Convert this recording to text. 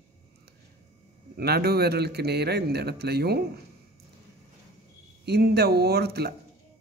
நடு விரலுக்கு நேராக இந்த இடத்துலையும் இந்த ஓரத்தில்.